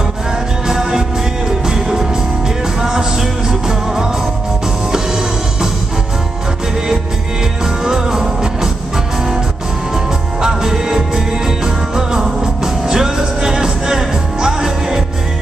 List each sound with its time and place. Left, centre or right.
0.7 s music: centre
7.6 s music: centre
9.9 s music: centre